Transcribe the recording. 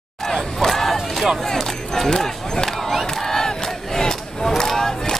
It is.